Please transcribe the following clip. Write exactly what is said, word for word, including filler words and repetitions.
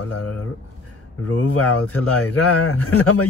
Là rượu vào thì lời ra nó mới.